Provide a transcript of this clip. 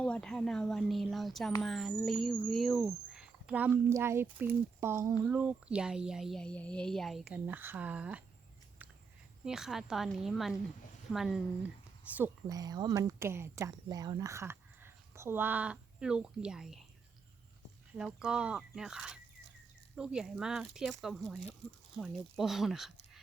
วัฒนาวันนี้เราจะมารีวิว ลำไยปิงปองลูกใหญ่ๆๆๆๆกันนะคะ นี่ค่ะตอนนี้มันสุกแล้วมันแก่จัดแล้วนะคะ เพราะว่าลูกใหญ่ แล้วก็เนี่ยค่ะ ลูกใหญ่มากเทียบกับหัวนิ้วโป้งนะคะ